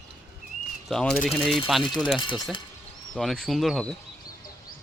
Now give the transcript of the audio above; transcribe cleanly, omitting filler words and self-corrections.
তো আমাদের এখানে এই পানি চলে আসতেছে, তো অনেক সুন্দর হবে।